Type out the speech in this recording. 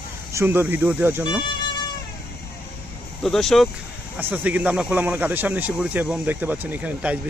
সুন্দর ভিডিও দেওয়ার জন্য। তো দর্শক, আস্তে আস্তে কিন্তু আমরা খোলামেলা ঘাটের সামনে এসে পড়েছি এবং দেখতে পাচ্ছেন এখানে টাইলস।